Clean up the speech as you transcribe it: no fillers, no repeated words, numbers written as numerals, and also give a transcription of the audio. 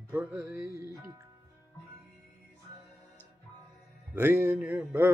Pray. Then your